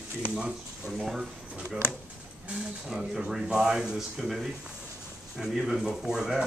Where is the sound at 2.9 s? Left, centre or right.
Centre.